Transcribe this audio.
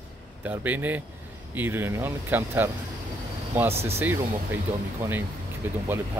در بین ایرانیان کمتر مؤسسه ای رو ما پیدا می‌کنیم که به دنبال.